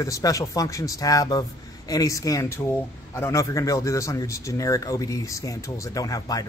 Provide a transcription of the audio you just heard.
The special functions tab of any scan tool. I don't know if you're going to be able to do this on your just generic OBD scan tools that don't have